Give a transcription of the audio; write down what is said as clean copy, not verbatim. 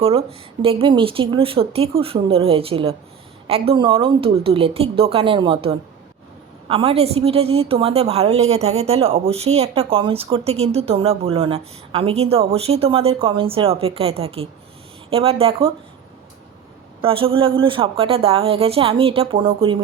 করো, দেখবে মিষ্টিগুলো সত্যিই খুব সুন্দর হয়েছিল, একদম নরম তুলতুলে, ঠিক দোকানের মতন। আমার রেসিপিটা যদি তোমাদের ভালো লেগে থাকে তাহলে অবশ্যই একটা কমেন্টস করতে কিন্তু তোমরা ভুলো না। আমি কিন্তু অবশ্যই তোমাদের কমেন্টসের অপেক্ষায় থাকি। এবার দেখো রসগোল্লাগুলো সবকটা দেওয়া হয়ে গেছে। আমি এটা 15-20।